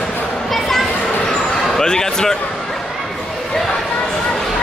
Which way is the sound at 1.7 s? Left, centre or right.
Centre.